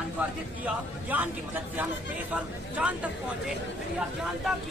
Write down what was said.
को अर्जित किया, ज्ञान की मदद से हम स्पेस और चांद तक पहुंचे, फिर यह अज्ञानता।